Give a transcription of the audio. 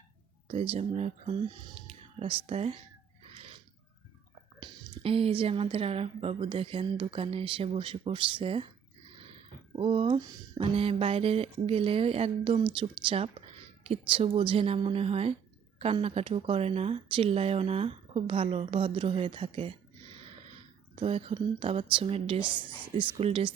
তো এই যে আমরা এখন রাস্তায়, এই যে আমাদের আরাফ বাবু দেখেন দোকানে এসে বসে পড়ছে। ও মানে বাইরে গেলে একদম চুপচাপ, কিচ্ছু বোঝে না মনে হয়, কান্নাকাটিও করে না, চিল্লায়ও না, খুব ভালো ভদ্র হয়ে থাকে। তো এখন তাবাচ্ছুমের dress, school dress.